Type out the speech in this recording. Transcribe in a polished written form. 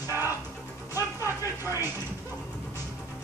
I'm fucking crazy!